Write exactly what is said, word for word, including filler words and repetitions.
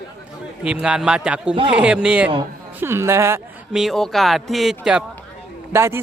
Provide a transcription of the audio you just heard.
ทีมงานมาจากกรุงเทพนี่ นะฮะมีโอกาสที่จะ ได้ที่